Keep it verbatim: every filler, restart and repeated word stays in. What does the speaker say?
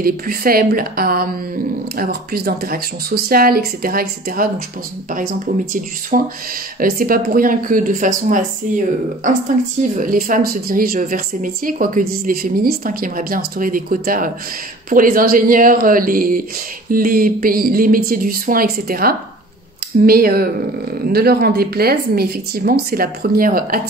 Les plus faibles, à, à avoir plus d'interactions sociales, et cetera, et cetera. Donc je pense par exemple au métier du soin. Euh, c'est pas pour rien que de façon assez euh, instinctive, les femmes se dirigent vers ces métiers, quoi que disent les féministes, hein, qui aimeraient bien instaurer des quotas pour les ingénieurs, les, les pays, les métiers du soin, et cetera. Mais euh, ne leur en déplaise, mais effectivement, c'est la première